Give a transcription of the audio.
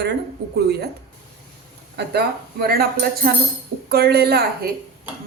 वरण उकळूयात. आता वरण आपलं छान उकळलेलं आहे.